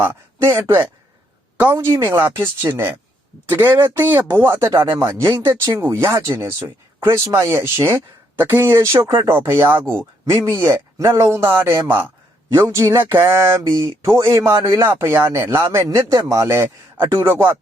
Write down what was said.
သင့်အတွက်ကောင်းကြီးမင်္ဂလာဖြစ်ခြင်းနဲ့တကယ်ပဲသင်ရဲ့ဘဝအသက်တာထဲမှာငြိမ်သက်ခြင်းကိုရချင်တယ်ဆိုရင်ခရစ်စမတ်ရဲ့အရှင်သခင်ယေရှုခရစ်တော်ဖခင်ကိုမိမိရဲ့နှလုံးသားထဲမှာယုံကြည်လက်ခံပြီးထိုဧမာနွေလဖခင်နဲ့လာမယ့်နှစ်သက်မှာလဲအတူတကွ။